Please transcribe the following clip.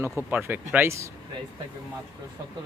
খুব perfect. Price? Price থাকবে মাত্র 17।